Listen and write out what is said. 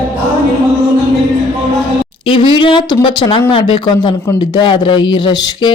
ಈ ವಿಡಿಯೋನ ತುಂಬ ಚೆನ್ನಾಗಿ ಮಾಡಬೇಕು ಅಂತ ಅನ್ಕೊಂಡಿದ್ದೆ, ಆದರೆ ಈ ರಶ್ಗೆ.